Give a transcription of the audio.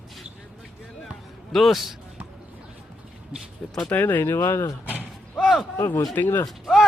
Dos. Patay na, iniwanan. Oh, muntik na.